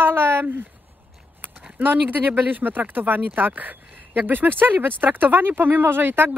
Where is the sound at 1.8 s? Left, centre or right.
Right.